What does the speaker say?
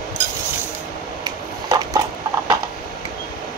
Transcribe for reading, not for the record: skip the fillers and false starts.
(no speech)